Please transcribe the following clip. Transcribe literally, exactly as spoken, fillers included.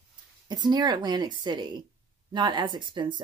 It's near Atlantic City. Not as expensive.